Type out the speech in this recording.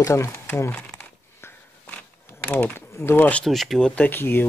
Вот он. Вот, два штучки вот такие.